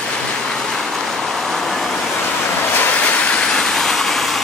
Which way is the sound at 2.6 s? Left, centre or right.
Left.